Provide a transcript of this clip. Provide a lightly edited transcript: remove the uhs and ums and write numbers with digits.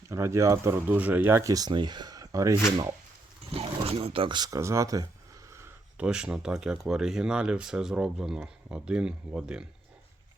Радіатор дуже якісний, оригінал. Можна так сказати. Точно так, як в оригіналі все зроблено один в один.